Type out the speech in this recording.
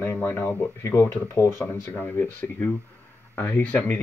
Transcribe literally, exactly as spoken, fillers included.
Name right now, but if you go to the post on Instagram, you'll be able to see who. Uh, he sent me.